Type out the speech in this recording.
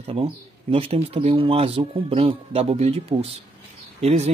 Tá bom? E nós temos também um azul com branco da bobina de pulso. Eles vêm